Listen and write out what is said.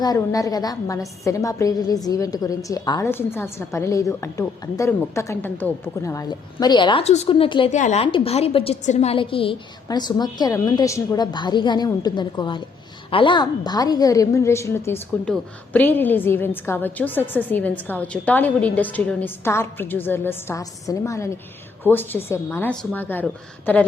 గారు ఉన్నారు కదా, మన cinema pre release event గురించి ఆలోచించాల్సిన పని లేదు అంటూ అందరూ ముక్తకంఠంతో ఒప్పుకున్న వాళ్ళే. మరి ఎలా చూసుకున్నట్లయితే అలాంటి భారీ బడ్జెట్ సినిమాలకి మన సుమక్క రెమ్యునరేషన్ కూడా భారీగానే ఉంటుందనుకోవాలి. అలా భారీగా రెమ్యునరేషన్లు తీసుకుంటూ pre release events కావచ్చు, సక్సెస్ ఈవెంట్స్ కావచ్చు, టాలీవుడ్ ఇండస్ట్రీలోని స్టార్ ప్రొడ్యూసర్లు స్టార్ సినిమాలని హోస్ట్ చేసే మన సుమా గారు తన